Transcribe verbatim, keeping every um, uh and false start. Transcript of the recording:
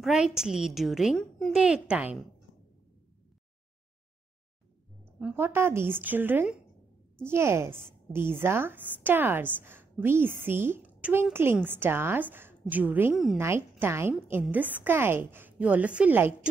Brightly during daytime. What are these, children? Yes, these are stars. We see twinkling stars during night time in the sky. You all of you like to